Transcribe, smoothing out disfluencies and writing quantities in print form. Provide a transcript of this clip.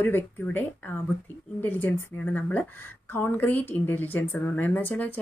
ഒരു വ്യക്തിയുടെ ബുദ്ധി, ഇന്റലിജൻസിനെയാണ് നമ്മൾ കോൺക്രീറ്റ് ഇന്റലിജൻസ് എന്ന് പറയുന്നത്. എന്ന് വെച്ചാൽ